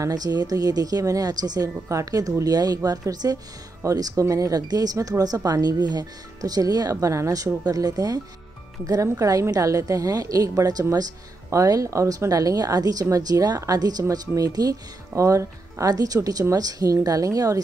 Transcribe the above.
आना चाहिए। तो ये देखिए मैंने अच्छे से इनको काट के धो लिया है एक बार फिर से और इसको मैंने रख दिया। इसमें थोड़ा सा पानी भी है। तो चलिए अब बनाना शुरू कर लेते हैं। गरम कढ़ाई में डाल लेते हैं एक बड़ा चम्मच ऑयल और उसमें डालेंगे आधी चम्मच जीरा, आधी चम्मच मेथी और आधी छोटी चम्मच हींग डालेंगे और।